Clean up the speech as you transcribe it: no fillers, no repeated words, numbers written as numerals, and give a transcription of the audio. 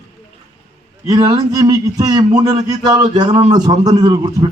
ఈ నెల నుంచి మీకు ఇచ్చే ఈ 3 నెలల జీతాలు జగనన్న సొంత నిధులు గుర్తుపెట్టు.